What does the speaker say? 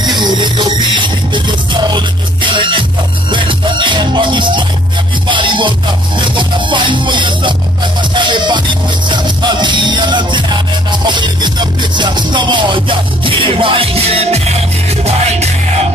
You, it'll be deep in your soul and your feeling and the red the and army strike. Everybody will know. You're gonna fight for yourself and fight for everybody with ya. A yellow down and I hope you get the picture. Come on, yo, get it right, get it now, get it right now.